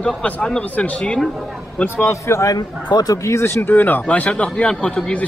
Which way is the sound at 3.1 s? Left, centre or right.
Left.